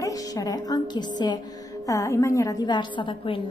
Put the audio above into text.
Crescere, anche se in maniera diversa da quella.